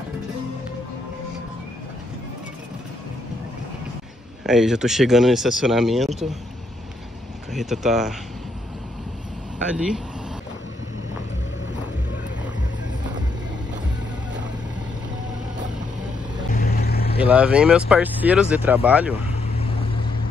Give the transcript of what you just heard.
Aí, já tô chegando no estacionamento. A carreta tá ali. E lá vem meus parceiros de trabalho.